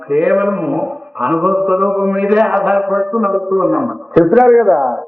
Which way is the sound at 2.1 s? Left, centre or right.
Right.